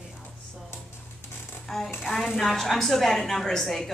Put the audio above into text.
Also. I'm not sure. I'm so bad at numbers, they go.